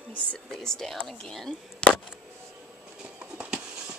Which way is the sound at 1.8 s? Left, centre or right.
Left.